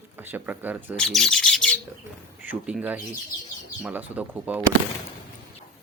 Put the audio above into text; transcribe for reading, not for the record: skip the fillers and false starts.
अशा प्रकारचं हे शूटिंग आहे. मला सुद्धा खूप आवडलं.